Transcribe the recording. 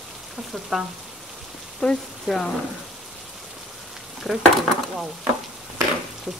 Красота. То есть красиво. Вау.